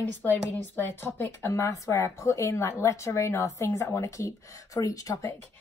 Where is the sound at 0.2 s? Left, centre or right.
Left.